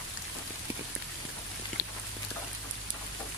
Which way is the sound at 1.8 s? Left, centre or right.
Left.